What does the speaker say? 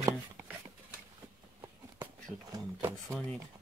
W środku mamy telefonik.